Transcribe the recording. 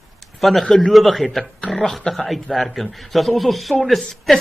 van 'n gelowige het 'n kragtige uitwerking. So as ons ons sondes